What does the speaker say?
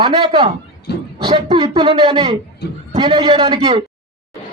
అనేక శక్తి యుక్తులున్నాయని తెలియజేయడానికి.